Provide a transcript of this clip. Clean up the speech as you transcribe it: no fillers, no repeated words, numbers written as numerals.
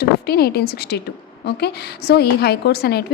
15, 1862. Okay, so ఈ high courts అనేటివి.